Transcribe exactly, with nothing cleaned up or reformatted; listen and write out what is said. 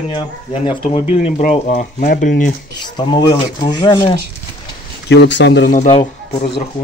Я не автомобільні брав, а мебельні. Встановили пружини, які Олександр надав по розрахунку.